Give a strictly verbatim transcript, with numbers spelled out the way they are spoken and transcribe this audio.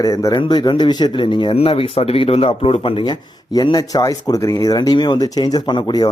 இந்த ரெண்டு ரெண்டு விஷயத்துலையும் நீங்கள் என்ன சர்டிஃபிகேட் வந்து அப்லோட் பண்ணுறீங்க, என்ன சாய்ஸ் கொடுக்குறீங்க, இது ரெண்டையுமே வந்து சேஞ்சஸ் பண்ணக்கூடிய.